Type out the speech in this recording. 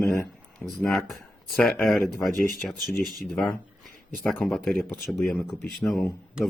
Znak CR2032, więc taką baterię potrzebujemy kupić nową do.